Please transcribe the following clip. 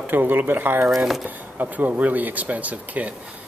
Up to a little bit higher end, up to a really expensive kit.